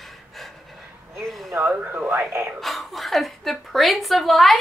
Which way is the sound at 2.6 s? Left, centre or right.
Centre.